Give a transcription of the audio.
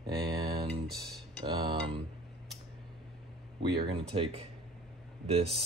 And we are gonna take this